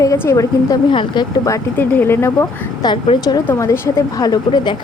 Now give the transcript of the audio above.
হয়ে গেছে। এবার কিন্তু আমি হালকা একটু বাটিতে ঢেলে নেব। তারপরে চলো তোমাদের সাথে ভালো করে দেখা।